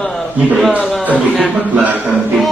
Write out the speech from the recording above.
Như vậy, công việc trước mắt là cần tìm.